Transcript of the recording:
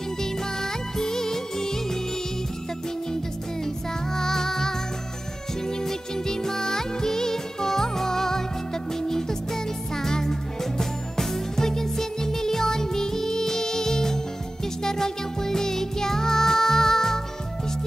Deymanki, kitob mening do'stimsan. Shuning uchun deymanki, kitob mening do'stimsan. Bugun seni millionli yoshlar olgan qo'liga.